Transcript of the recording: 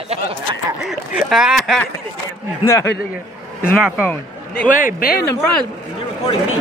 No, nigga. It's my phone. Nigga, wait, ban them fries. You're recording me.